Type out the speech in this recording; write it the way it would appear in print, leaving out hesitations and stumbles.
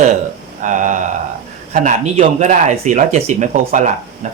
ร์ ขนาดนิยมก็ได้ 470 ไมโครฟารัดนะ